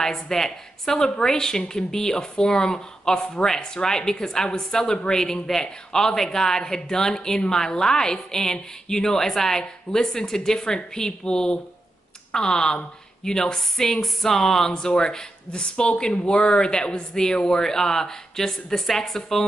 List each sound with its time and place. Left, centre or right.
0.0 s a woman's voice: centre